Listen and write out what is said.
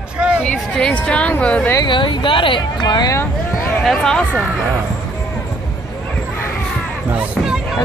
Chief Jay Strongbow, there you go. You got it, Mario. That's awesome. Wow. No.